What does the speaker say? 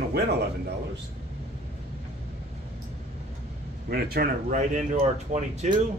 Win $11. We're going to turn it right into our 22.